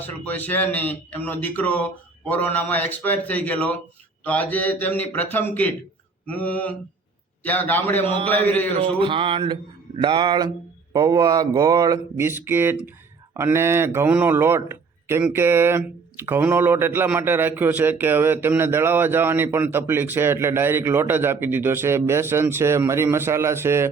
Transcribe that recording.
પાછળ કોઈ છે નહીં, એમનો દીકરો કોરોનામાં એક્સપાયર થઈ ગયેલો. તો આજે તેમની પ્રથમ કીટ હું ત્યાં ગામડે મોકલાવી રહ્યો છું. ખાંડ, દાળ, પૌવા, ગોળ, બિસ્કિટ અને ઘઉંનો લોટ. કેમ કે ઘઉંનો લોટ એટલા માટે રાખ્યો છે કે હવે તેમને દળાવવા જવાની પણ તકલીફ છે, એટલે ડાયરેક્ટ લોટ જ આપી દીધો છે. બેસન છે, મરી મસાલા છે.